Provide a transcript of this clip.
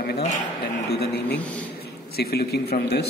Lamina, then do the naming. So if you're looking from this,